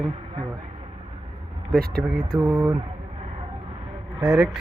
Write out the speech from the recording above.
हे बघा. बेस्ट पैकी इथून डायरेक्ट.